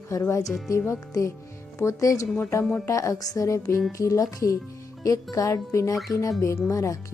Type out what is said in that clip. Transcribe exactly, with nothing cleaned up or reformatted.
ફરવા જતી વખતે પોતે જ મોટા મોટા અક્ષરે પિંકી લખી એક કાર્ડ પિનાકીના બેગમાં રાખ્યું.